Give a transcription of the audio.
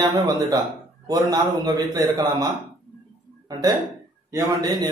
ఆమె வந்துட்டா. ஒரு నాள் உங்க வீட்டில் இருக்கலாமா అంటే ఏమండి.